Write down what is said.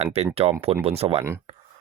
อันเป็นจอมพลบนสวรรค์